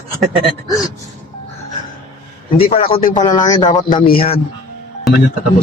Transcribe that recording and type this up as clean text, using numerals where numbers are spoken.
Hindi pala konting panalangin, dapat damihan. Naman yung katapos.